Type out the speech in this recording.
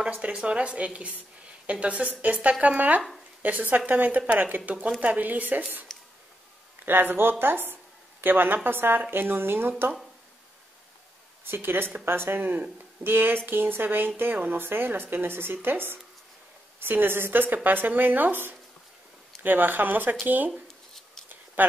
Horas, 3 horas, X. Entonces, esta cámara es exactamente para que tú contabilices las gotas que van a pasar en un minuto. Si quieres que pasen 10, 15, 20 o no sé, las que necesites. Si necesitas que pase menos, le bajamos aquí.